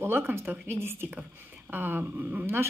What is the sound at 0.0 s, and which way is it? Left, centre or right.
A woman's voice, right.